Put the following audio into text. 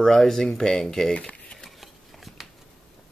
Rising pancake.